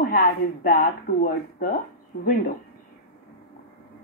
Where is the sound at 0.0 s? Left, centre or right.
Left.